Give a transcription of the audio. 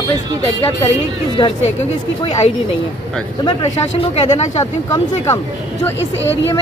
इसकी तहकीकात करेंगे किस घर से है, क्योंकि इसकी कोई आईडी नहीं है। तो मैं प्रशासन को कह देना चाहती हूँ, कम से कम जो इस एरिया में।